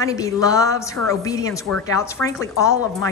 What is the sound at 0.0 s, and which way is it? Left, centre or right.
A woman's voice, centre.